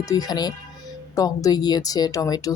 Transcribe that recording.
এখানে টক দই গিয়েছে, টমেটো।